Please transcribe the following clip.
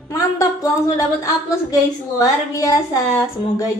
Mantap, langsung dapat A+ guys, luar biasa. Semoga